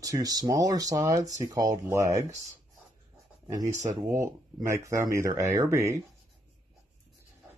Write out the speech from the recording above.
Two smaller sides he called legs, and he said we'll make them either A or B.